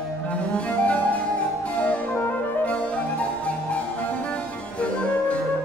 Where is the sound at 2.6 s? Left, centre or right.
Left.